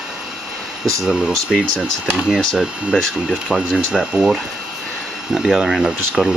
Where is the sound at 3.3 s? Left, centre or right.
Centre.